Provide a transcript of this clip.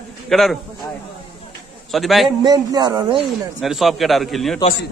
केटाहरू सती भाइ मेन प्लेयरहरू है यिनीहरू सब केटाहरू खेल्ने हो। टसी।